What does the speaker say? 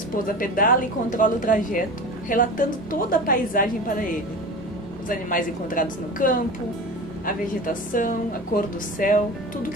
Esposa pedala e controla o trajeto, relatando toda a paisagem para ele. Os animais encontrados no campo, a vegetação, a cor do céu, tudo.